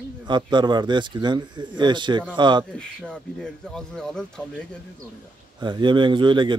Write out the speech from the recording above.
Atlar vardı eskiden. Eşek, at. Eşya binerdi, azığı alır, tarlaya gelirdi oraya. He, yemeğiniz öyle gelir.